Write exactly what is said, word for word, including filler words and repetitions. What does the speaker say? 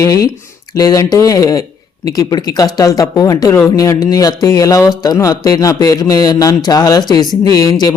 లేదంటే నీకు ఇప్పటికి కష్టాలు తప్పు అంటే రోహిణి అంటుంది, అత్తయ్య ఎలా వస్తాను, అత్తయ్య నా పేరు మీద నన్ను చాలా చేసింది, ఏం చేయ.